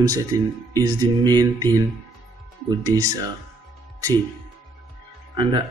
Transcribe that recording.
Setting is the main thing with this theme. And